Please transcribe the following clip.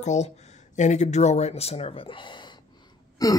And you could drill right in the center of it.